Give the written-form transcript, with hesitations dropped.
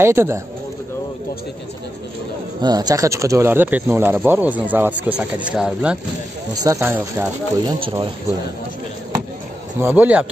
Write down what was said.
Qayerda? Ha, chaqa-chuqa joylarda пятно lari bor, o'zini заводской sakadisklari bilan. Do'stlar, тонировка qilib qo'ygan, chiroyli qilib qo'ygan. Nima bo'lyapti?